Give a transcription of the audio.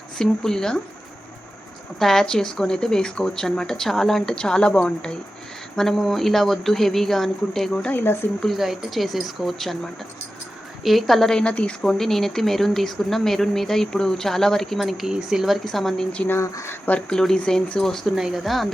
సింపుల్గా తయారు చేసుకొని అయితే వేసుకోవచ్చు అనమాట. చాలా అంటే చాలా బాగుంటాయి. మనము ఇలా వద్దు హెవీగా అనుకుంటే కూడా ఇలా సింపుల్గా అయితే చేసేసుకోవచ్చు అనమాట. ఏ కలర్ అయినా తీసుకోండి. నేనైతే మెరూన్ తీసుకున్నా. మెరూన్ మీద ఇప్పుడు చాలా వరకు మనకి సిల్వర్కి సంబంధించిన వర్క్లు, డిజైన్స్ వస్తున్నాయి కదా.